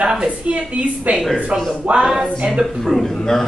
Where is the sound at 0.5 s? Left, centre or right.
Right.